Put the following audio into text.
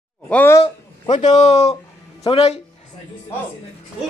Vamos, ¿cuánto? Samurai.